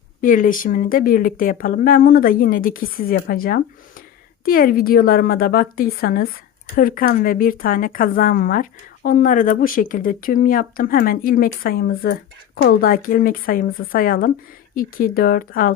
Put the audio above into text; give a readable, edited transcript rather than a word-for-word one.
Birleşimini de birlikte yapalım. Ben bunu da yine dikişsiz yapacağım. Diğer videolarıma da baktıysanız hırkam ve bir tane kazağım var. Onları da bu şekilde tüm yaptım. Hemen ilmek sayımızı, koldaki ilmek sayımızı sayalım. 2, 4, 6,